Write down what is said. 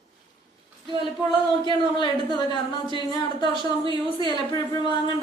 ഇത് വലിപ്പമുള്ളത് നോക്കിയാണ് നമ്മൾ എടുത്തത്. കാരണം വെച്ച് കഴിഞ്ഞാൽ അടുത്ത വർഷം നമുക്ക് യൂസ് ചെയ്യാം, എപ്പോഴും എപ്പോഴും വാങ്ങണ്ട.